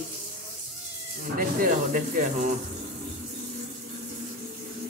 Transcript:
देखते रहो, देखते रहो।